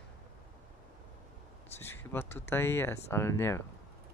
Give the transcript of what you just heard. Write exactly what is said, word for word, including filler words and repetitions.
Coś chyba tutaj jest, ale nie wiem.